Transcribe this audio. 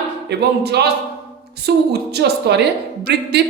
এবং যশ সুউচ্চ স্তরে বৃদ্ধি।